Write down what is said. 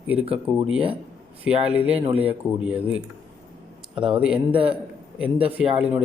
இருக்கக்கூடிய ஃபியாலிலே நுழையக்கூடியது. அதாவது எந்த ஃபியாலினுடைய